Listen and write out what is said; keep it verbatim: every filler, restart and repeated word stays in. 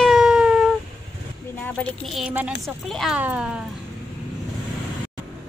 Binabalik ni Eman ang sukli ah.